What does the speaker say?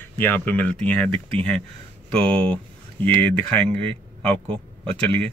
यहाँ पे मिलती हैं, दिखती हैं, तो ये दिखाएंगे आपको। और चलिए।